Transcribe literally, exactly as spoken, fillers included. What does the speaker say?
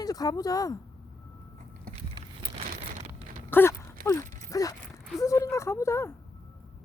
이제 가보자. 가자, 얼른 가자. 무슨 소린가 가보자.